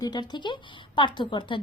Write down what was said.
দুইটার থেকে পার্থক্য, অর্থাৎ।